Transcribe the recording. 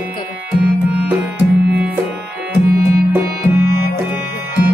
करो।